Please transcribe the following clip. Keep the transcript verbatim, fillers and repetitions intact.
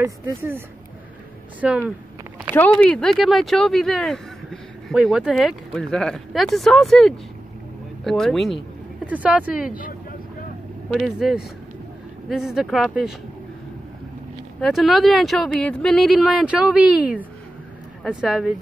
This is some anchovy. Look at my anchovy there. Wait, what the heck? What is that? That's a sausage. That's what? Weenie. It's a sausage. What is this? This is the crawfish. That's another anchovy. It's been eating my anchovies. A savage.